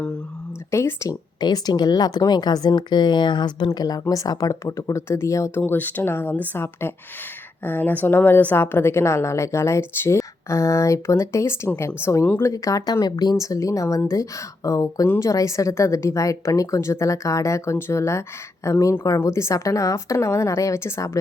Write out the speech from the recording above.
Tasting எல்லாத்துக்குமே என் கசினுக்கு, என் ஹஸ்பண்ட்க்கு எல்லாருக்குமே சாப்பாடு போட்டு கொடுத்து தியாவை தூங்க வச்சுட்டு நான் வந்து சாப்பிட்டேன். நான் சொன்ன மாதிரி சாப்பிட்றதுக்கே 4 4:15 ஆயிடுச்சு. இப்போ வந்து tasting time. So உங்களுக்கு காட்டாமல் எப்படின்னு சொல்லி நான் வந்து கொஞ்சம் ரைஸ் எடுத்து அதை டிவைட் பண்ணி கொஞ்சம் இதில் காடை, கொஞ்சம் இதில் மீன் குழம்பு ஊற்றி சாப்பிட்டேன். நான் ஆஃப்டர் நான் வந்து நிறையா வச்சு சாப்பிடுவேன்.